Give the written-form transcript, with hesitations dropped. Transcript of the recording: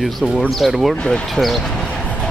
Use the word, bad word, but.